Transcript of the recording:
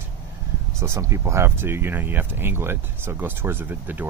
So some people have to, you know, you have to angle it so it goes towards the door.